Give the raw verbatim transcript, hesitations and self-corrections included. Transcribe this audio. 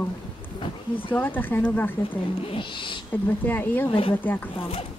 נזכור את אחינו ואחיותינו, את בתי העיר ואת בתי הכפר.